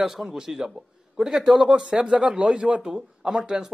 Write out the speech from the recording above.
Gucci যাব। গতিকে তেওঁলোকক ছেফ জেগাত লৈ যোৱাটো আমাৰ ট্ৰেন্সপৰ্ট।